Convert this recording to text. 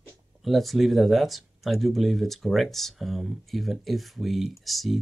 Let's leave it at that. I do believe it's correct, even if we see